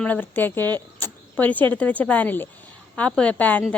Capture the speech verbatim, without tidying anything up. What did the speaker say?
നമ്മൾ വൃത്തിയാക്കി പൊരിച്ചെടുത്ത് വെച്ച പാനില്ലേ, ആ പാൻ.